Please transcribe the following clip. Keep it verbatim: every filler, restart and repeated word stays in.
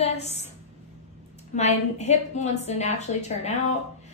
This, my hip wants to naturally turn out.